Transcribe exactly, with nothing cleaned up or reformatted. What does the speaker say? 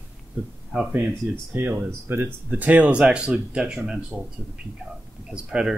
the, how fancy its tail is. But it's, the tail is actually detrimental to the peacock because predators